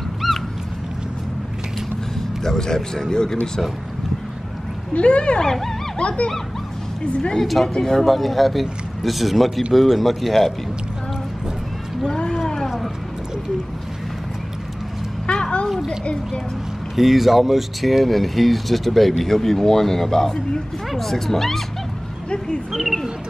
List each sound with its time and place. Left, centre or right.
0.2 s a sound: centre
2.4 s a man's voice: centre
4.9 s speech: left
5.4 s a man's voice: centre
5.9 s speech: left
7.4 s speech: centre
15.2 s a sound: left
15.7 s a child's voice: centre
22.7 s bird: centre